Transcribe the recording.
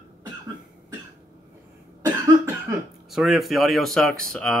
Sorry if the audio sucks.